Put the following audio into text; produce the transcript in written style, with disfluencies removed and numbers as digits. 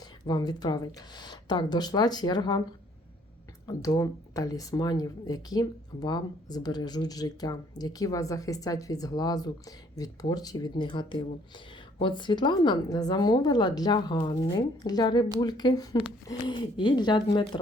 Вам відправить. Так, дошла черга до талісманів, які вам збережуть життя, які вас захистять від зглазу, від порчі, від негативу. От Світлана замовила для Ганни, для рибульки і для Дмитра.